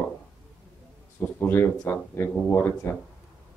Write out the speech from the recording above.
Сослуживця, як говориться.